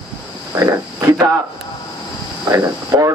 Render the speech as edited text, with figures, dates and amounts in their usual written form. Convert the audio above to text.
होइन, किताब, होइन, पढ।